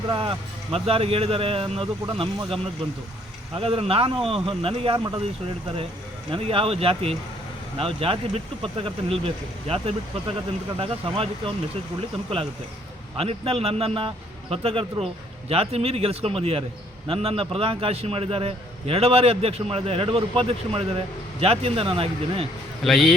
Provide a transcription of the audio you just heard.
ಮತದಾರರಿಗೆ ಹೇಳಿದ್ದಾರೆ ಅನ್ನೋದು ಕೂಡ ನಮ್ಮ ಗಮನಕ್ಕೆ ಬಂತು. ಹಾಗಾದರೆ ನನಗೆ ಯಾರು ಮಠಾಧೀಶರು ಹೇಳ್ತಾರೆ? ನನಗೆ ಯಾವ ಜಾತಿ? ನಾವು ಜಾತಿ ಬಿಟ್ಟು ಪತ್ರಕರ್ತ ನಿಲ್ಲಬೇಕು. ಜಾತಿ ಬಿಟ್ಟು ಪತ್ರಕರ್ತ ನಿಂತ್ಕೊಂಡಾಗ ಸಮಾಜಕ್ಕೆ ಒಂದು ಮೆಸೇಜ್ ಕೊಡಲಿಕ್ಕೆ ಅನುಕೂಲ ಆಗುತ್ತೆ. ಆ ನಿಟ್ಟಿನಲ್ಲಿ ನನ್ನನ್ನು ಪತ್ರಕರ್ತರು ಜಾತಿ ಮೀರಿ ಗೆಲ್ಸ್ಕೊಂಡು ಬಂದಿದ್ದಾರೆ. ನನ್ನನ್ನು ಪ್ರಧಾನ ಕಾರ್ಯದರ್ಶಿ ಮಾಡಿದ್ದಾರೆ, ಎರಡು ಬಾರಿ ಅಧ್ಯಕ್ಷ ಮಾಡಿದ್ದಾರೆ, ಎರಡು ಬಾರಿ ಉಪಾಧ್ಯಕ್ಷ ಮಾಡಿದ್ದಾರೆ. ಜಾತಿಯಿಂದ ನಾನಾಗಿದ್ದೇನೆ. ಅಲ್ಲ, ಈ.